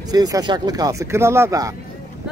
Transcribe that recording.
Senin saçaklı kalsın. Kınala da.